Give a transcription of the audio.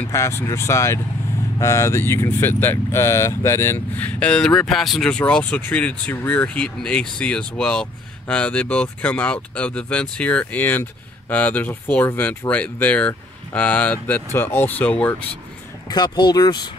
Passenger side that you can fit that in. And then the rear passengers are also treated to rear heat and AC as well. They both come out of the vents here, and there's a floor vent right there that also works. Cup holders.